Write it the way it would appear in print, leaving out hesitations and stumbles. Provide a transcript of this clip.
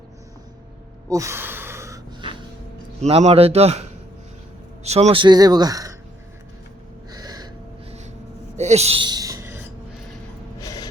উফ, নামার হয়তো সমস্যা হয়ে যাবো গা। ইস।